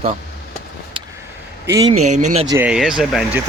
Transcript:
To. I miejmy nadzieję, że będzie to.